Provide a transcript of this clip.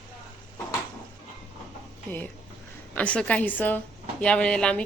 हे असं काहीसं या वेळेला आम्ही.